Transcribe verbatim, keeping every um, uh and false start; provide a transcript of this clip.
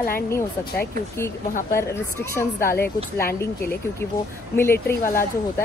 Land नहीं हो सकता है क्योंकि वहाँ पर रिस्ट्रिक्शंस डाले हैं कुछ लैंडिंग के लिए, क्योंकि वो मिलिट्री वाला जो होता है।